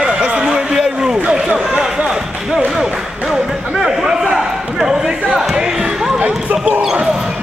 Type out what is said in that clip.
That's the new NBA rule. No, Amir, go inside. Amir, go inside. Support.